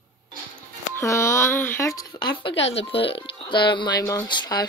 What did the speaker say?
I forgot to put my mom's password.